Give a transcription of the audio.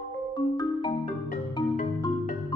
(no speech)